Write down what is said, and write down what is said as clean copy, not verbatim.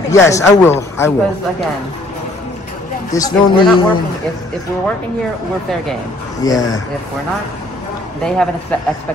Yes, I will. I will. Because again, There's no if we're not need. working, if we're working here, we're fair game. Yeah. If we're not, they have an expectation.